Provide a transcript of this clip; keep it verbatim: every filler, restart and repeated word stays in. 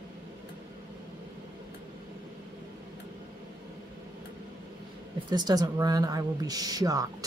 If this doesn't run, I will be shocked.